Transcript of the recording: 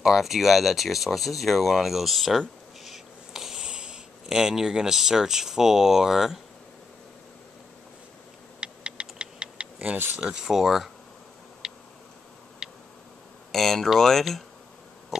Or after you add that to your sources, you're going to go search, and you're going to search for Android.